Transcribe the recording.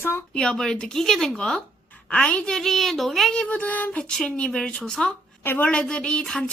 위협을 느끼게 된 것. 아이들이 농약이 묻은 배춧잎을 줘서 애벌레들이.